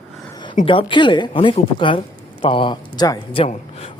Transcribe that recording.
ডাব খেলে অনেক উপকার পাওয়া যায়, যেমন।